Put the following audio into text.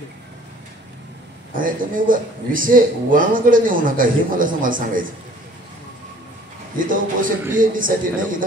आणि तुम्ही उगा विषय वळणाकडे नेऊ नका, हे मला तुम्हाला सांगायचं. इथं उपोषण PhD साठी नाही, इथं.